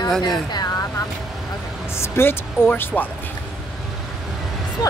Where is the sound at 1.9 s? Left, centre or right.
Left.